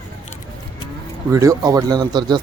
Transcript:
Video आवडल्यानंतर जास्त.